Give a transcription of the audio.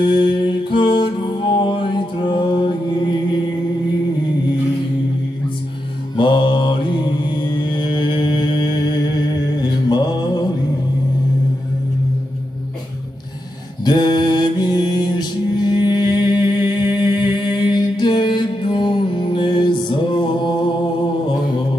Decât voi trăiți. Marie, Marie, de și de Dumnezeu.